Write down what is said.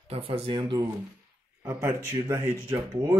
Tá fazendo a partir da rede de apoio.